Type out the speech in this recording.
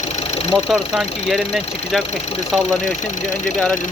Motor sanki yerinden çıkacakmış gibi sallanıyor. Şimdi önce bir aracın